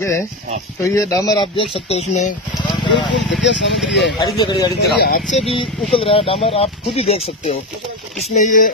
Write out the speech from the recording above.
तो ये डामर आप देख सकते हो, उसमें बिल्कुल घटिया सामग्री है। ये हाथ से भी उकल रहा है डामर, आप खुद ही देख सकते हो। इसमें ये।